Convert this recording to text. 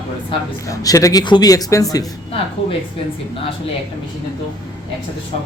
সার্ভিসটা। সেটা কি খুবই এক্সপেন্সিভ? না, খুব এক্সপেন্সিভ না। আসলে একটা মেশিনে তো একসাথে সব।